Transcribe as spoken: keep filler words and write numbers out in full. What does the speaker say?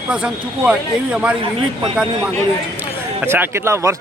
પ્રસંગ ચૂકવાય એવી અમારી વિવિધ પ્રકારની માંગણીઓ છે. અચ્છા, આ કેટલા વર્ષ?